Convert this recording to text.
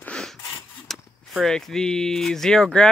Frick, the zero gravity.